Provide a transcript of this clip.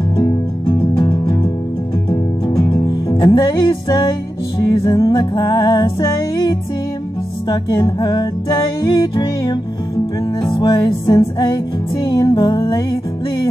And they say she's in the class A team, stuck in her daydream. Been this way since 18, but lately.